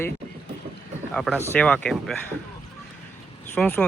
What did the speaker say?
આપણા સેવા કેમ્પે શું શું.